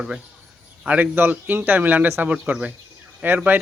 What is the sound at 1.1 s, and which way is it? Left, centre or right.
Speech, right.